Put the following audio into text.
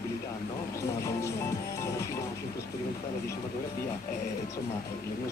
No? Insomma, sono uscito da un centro sperimentale di cinematografia e insomma le mie